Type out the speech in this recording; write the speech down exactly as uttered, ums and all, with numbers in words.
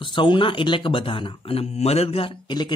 સૌના એટલે કે બધાના અને મદદગાર એટલે કે.